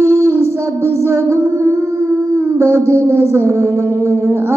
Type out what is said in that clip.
सब्ज़ गुंबद नजर।